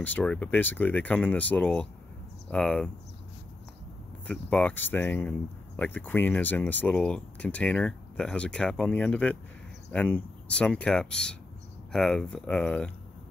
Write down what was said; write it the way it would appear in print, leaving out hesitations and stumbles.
Story, but basically they come in this little box thing, and like the queen is in this little container that has a cap on the end of it, and some caps have